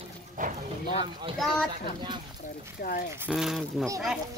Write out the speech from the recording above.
មក។